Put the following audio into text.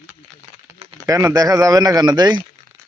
কেন দেখা যাবে না কেন? দেই।